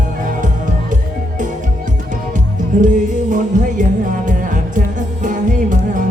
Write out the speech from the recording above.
หรือมนต์พญานาคจะพาให้มา